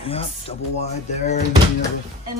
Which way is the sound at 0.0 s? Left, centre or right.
Centre.